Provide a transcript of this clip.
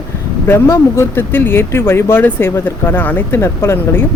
பிரம்ம முகூர்த்தத்தில் ஏற்றி வழிபாடு செய்வதற்கான அனைத்து நற்பலன்களையும்.